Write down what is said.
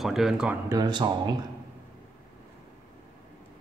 ขอเดินก่อนเดิน2